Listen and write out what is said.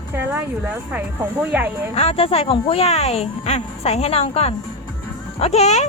แชร์ไล่อยู่แล้วใส่ของผู้ใหญ่เอง เอาจะใส่ของผู้ใหญ่ อ่ะ ใส่ให้น้องก่อน โอเค